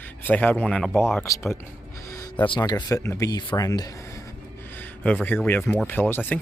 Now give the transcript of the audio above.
If they had one in a box, but that's not going to fit in the Beefriend. Over here we have more pillows. I think